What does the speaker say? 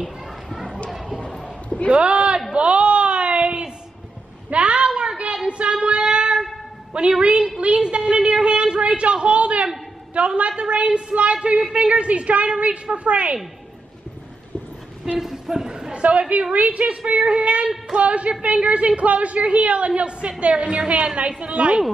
Good boys. Now we're getting somewhere. When he leans down into your hands, Rachel, hold him. Don't let the reins slide through your fingers. He's trying to reach for frame. So if he reaches for your hand, close your fingers and close your heel, and he'll sit there in your hand nice and light.